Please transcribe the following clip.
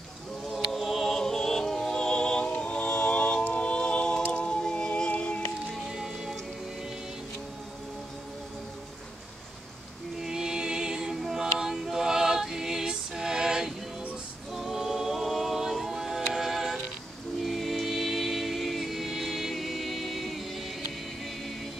In mandatis eius.